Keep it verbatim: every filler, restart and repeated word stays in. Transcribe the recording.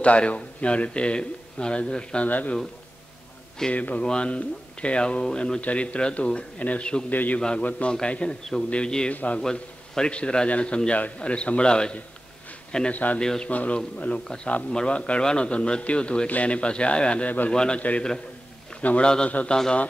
ઉતાર્યો. આ રીતે મહારાજ દ્રષ્ટાંત આપ્યું કે ભગવાન છે, આવું એનું ચરિત્ર હતું. એને સુખદેવજી ભાગવતમાં કહે છે ને, સુખદેવજી ભાગવત પરીક્ષિત રાજાને સમજાવે છે, અરે સંભળાવે છે. એને સાત દિવસમાં ઓલો ઓલો સાપ મળવા કરવાનો હતો, મૃત્યુ હતું, એટલે એની પાસે આવ્યા અને ભગવાનના ચરિત્ર સંભળાવતા સંભળાવતા.